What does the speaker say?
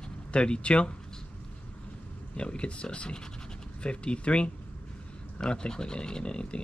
32. Yeah, we could still see. 53. I don't think we're gonna get anything.